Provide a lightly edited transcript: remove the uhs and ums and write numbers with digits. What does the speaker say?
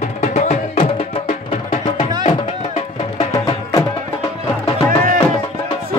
(no speech)